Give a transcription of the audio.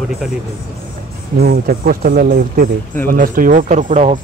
ನೋಡಿ ಕಲಿಬೇಕು. ನೀವು ಚೆಕ್ ಪೋಸ್ಟಲ್ಲೆಲ್ಲ ಇರ್ತೀರಿ, ಒಂದಷ್ಟು ಯುವಕರು ಕೂಡ.